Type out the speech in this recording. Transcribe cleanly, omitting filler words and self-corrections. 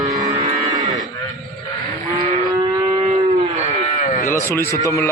இதெல்லாம் சுழி சுத்தம்.